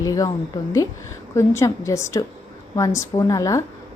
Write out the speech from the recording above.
ఉంటుంది. కొంచెం just 1 spoon అలా.